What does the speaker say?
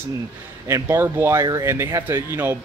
and barbed wire, and they have to, you know,